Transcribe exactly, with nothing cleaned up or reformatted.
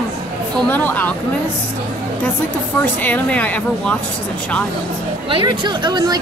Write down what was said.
Full Metal Alchemist? That's like the first anime I ever watched as a child. Why are children? Oh, and like.